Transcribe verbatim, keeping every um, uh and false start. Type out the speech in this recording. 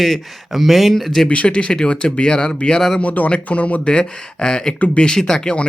Main যে বিষয়টি সেটি হচ্ছে বিআরআর। বিআরআর এর মধ্যে অনেক ফোনের মধ্যে একটু বেশি থাকে, অনেক।